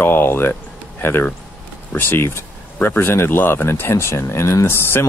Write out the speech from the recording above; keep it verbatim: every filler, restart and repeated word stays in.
Shawl that Heather received represented love and attention, and in the similar